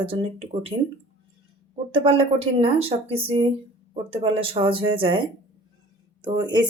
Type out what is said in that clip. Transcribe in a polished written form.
জন্য একটু কঠিন। করতে পারলে কঠিন না, সব কিছুই করতে পারলে সহজ হয়ে যায়। তো এই।